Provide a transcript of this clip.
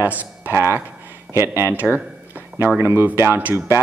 spack, hit enter. Now we're going to move down to